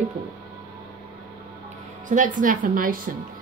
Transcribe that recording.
Opal. So that's an affirmation.